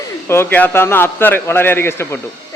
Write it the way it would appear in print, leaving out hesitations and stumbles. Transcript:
Okay, ആ തന്ന അത്തർ വളരെയധികം ഇഷ്ടപ്പെട്ടു.